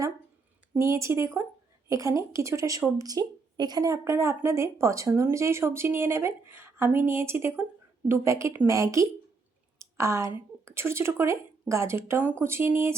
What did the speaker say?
নিয়েছি দেখুন এখানে কিছুটা সবজি। এখানে আপনারা আপনাদের পছন্দ অনুযায়ী সবজি নিয়ে নেবেন। আমি নিয়েছি দেখুন 2 প্যাকেট ম্যাগি আর ছোটো ছোটো করে গাজরটাও কুচিয়ে নিয়েছি।